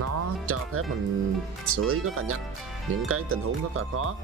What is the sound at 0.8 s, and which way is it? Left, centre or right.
Speech, right.